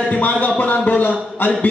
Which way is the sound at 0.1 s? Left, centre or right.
Left.